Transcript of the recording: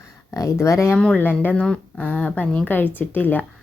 ഇതുവരെ ഞാൻ മുള്ളന്റെ ഒന്നും പഞ്ഞിയും കഴിച്ചിട്ടില്ല.